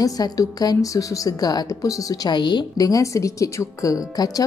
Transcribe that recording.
Satukan susu segar ataupun susu cair dengan sedikit cuka. Kacau.